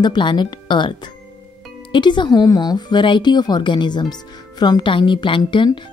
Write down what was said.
The planet Earth. It is a home of variety of organisms, from tiny plankton